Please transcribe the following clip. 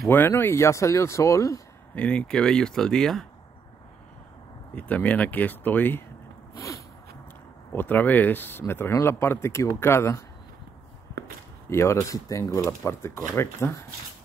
Bueno, y ya salió el sol. Miren qué bello está el día. Y también aquí estoy. Otra vez. Me trajeron la parte equivocada. Y ahora sí tengo la parte correcta.